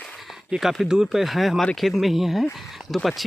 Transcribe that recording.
ये काफ़ी दूर पे हैं, हमारे खेत में ही हैं दो पक्षी।